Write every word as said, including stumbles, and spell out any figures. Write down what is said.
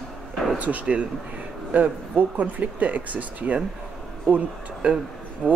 äh, zu stillen, äh, wo Konflikte existieren und äh, wo